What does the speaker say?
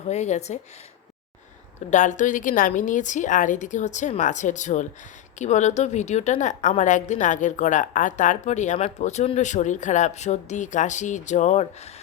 হয়ে গেছে। তো ডাল তো এদিকে নামিয়ে নিয়েছি, আর এদিকে হচ্ছে মাছের ঝোল। কি বলো তো, ভিডিওটা না আমার একদিন আগের করা, আর তারপরে আমার প্রচণ্ড শরীর খারাপ, সর্দি কাশি জ্বর।